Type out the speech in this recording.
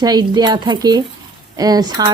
দেওয়া থাকে, সার।